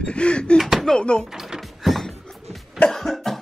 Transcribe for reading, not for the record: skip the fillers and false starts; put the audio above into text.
No, no.